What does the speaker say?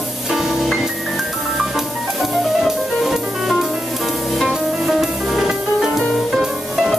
(no speech)